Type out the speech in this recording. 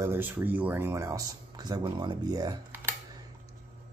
For you or anyone else, because I wouldn't want to be a